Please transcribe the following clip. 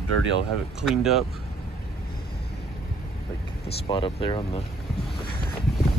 Dirty, I'll have it cleaned up. Like the spot up there on the